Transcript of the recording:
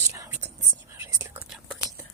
Myślałam, że tu nic nie ma, że jest tylko trampolina.